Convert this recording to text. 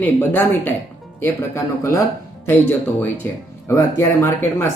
બદામી ટાઈપ એ પ્રકારનો કલર થઈ જતો હોય છે. હવે અત્યારે માર્કેટમાં